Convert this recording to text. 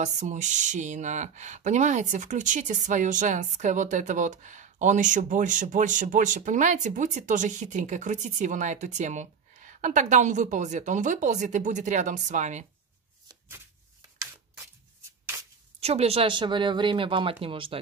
Вас мужчина. Понимаете, включите свое женское вот это вот. Он еще больше, больше, больше. Понимаете, будьте тоже хитренькой, крутите его на эту тему. А тогда он выползет. Он выползет и будет рядом с вами. Что в ближайшее время вам от него ждать?